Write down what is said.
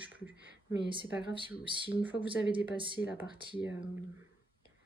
Plus. Mais c'est pas grave si une fois que vous avez dépassé la partie.